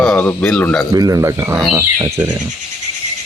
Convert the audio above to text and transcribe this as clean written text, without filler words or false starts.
അത് ബില്ലുണ്ടാക്കും. ബില്ലുണ്ടാക്കാം. ആ ആ, ശരി.